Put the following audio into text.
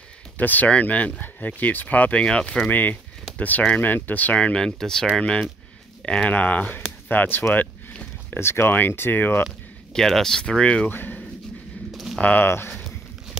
Discernment. It keeps popping up for me. Discernment, discernment, discernment. And that's what is going to get us through.